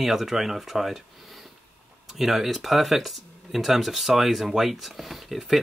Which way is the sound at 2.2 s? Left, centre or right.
Centre.